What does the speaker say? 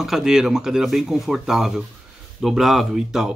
Uma cadeira bem confortável, dobrável e tal.